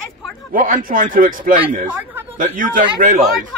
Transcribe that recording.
What I'm trying to explain is that you don't realise.